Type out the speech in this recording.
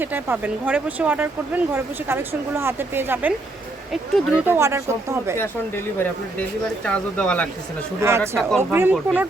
সেটাই পাবেন। ঘরে বসে অর্ডার করবেন, ঘরে বসে কালেকশনগুলো হাতে পেয়ে যাবেন। একটু দ্রুত অর্ডার করতে হবে। Cash on delivery, আপনার ডেলিভারি চার্জও দেওয়া লাগতেছে না, শুধু অর্ডারটা কনফার্ম করবেন। অগ্রিম কোনো